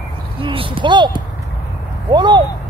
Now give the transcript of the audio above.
C'est trop long. Trop long.